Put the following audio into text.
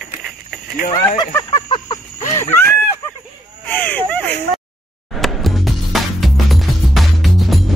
You alright?